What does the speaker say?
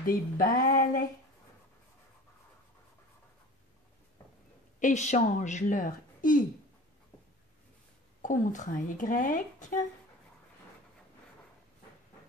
Des balais. Échangent leur I contre un Y.